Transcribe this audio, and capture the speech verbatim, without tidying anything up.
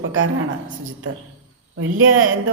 ചെറുപ്പക്കാരനാണ് സുജിത്ത്. വലിയ എന്തോ.